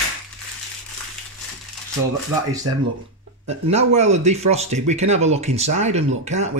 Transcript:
So that is them, look. Now while they're defrosted, we can have a look inside them, look, can't we?